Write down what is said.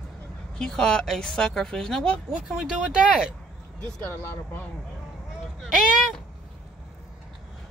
He caught a sucker fish. Now what can we do with that? This got a lot of bones. And?